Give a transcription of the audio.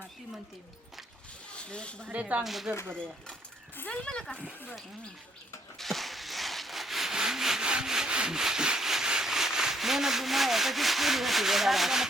ती म्हणते मी. लयच भारी आहे. लय चांगलं गडबड आहे. जन्मलं का? बरं. मेहनत बी माया तशीच केली होती गं ह्याला.